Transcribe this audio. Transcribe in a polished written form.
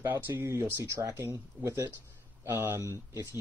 Out to you. You'll see tracking with it. If